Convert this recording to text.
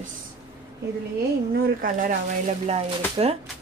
இதுலேயே இன்னொரு கலர் அவைலபிளாக இருக்குது.